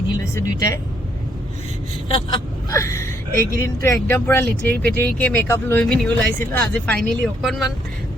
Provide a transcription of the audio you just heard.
পিন্ধি লৈছোঁ দুইটাই। এইকেইদিনতো একদম পূৰা লেতেৰি পেতেৰিকে মেকআপ লৈ পিনি ওলাইছিলোঁ। আজি ফাইনেলি অকণমান।